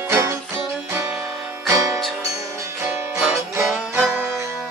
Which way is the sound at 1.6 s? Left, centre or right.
Right.